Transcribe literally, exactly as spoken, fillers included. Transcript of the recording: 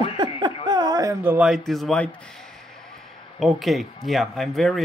And the light is white. Okay, yeah, I'm very